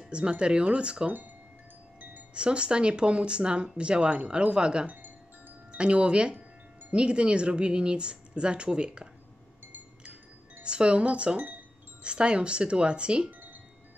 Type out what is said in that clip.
z materią ludzką, są w stanie pomóc nam w działaniu. Ale uwaga, aniołowie nigdy nie zrobili nic za człowieka. Swoją mocą stają w sytuacji,